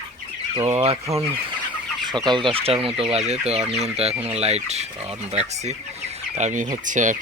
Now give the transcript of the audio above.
তো এখন সকাল 10টার মতো বাজে। তো আমি কিন্তু এখনও লাইট অন রাখছি। তো আমি হচ্ছে।